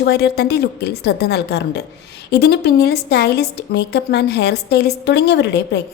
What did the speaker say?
വാര്യർ തന്റെ ലുക്കിൽ ശ്രദ്ധ നൽകാറുണ്ട്. ഇതിന് പിന്നിൽ stylist, makeup man, hair stylist തുടങ്ങിയവരുടെ പ്രയത്നം.